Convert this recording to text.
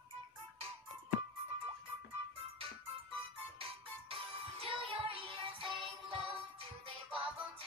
Do your ears hang low? Do they wobble?